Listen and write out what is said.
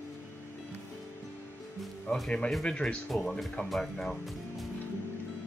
Okay, my inventory is full. I'm gonna come back now.